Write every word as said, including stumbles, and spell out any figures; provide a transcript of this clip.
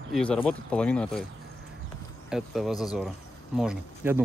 И заработать половину этой, этого зазора. Можно, я думаю.